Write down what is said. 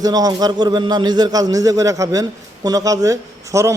অহংকার করবেন না, নিজের কাজ নিজে করে খাবেন, কোনো কাজে শরম।